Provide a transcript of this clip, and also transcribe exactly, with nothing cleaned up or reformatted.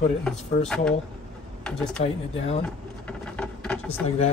Put it in this first hole and just tighten it down, just like that.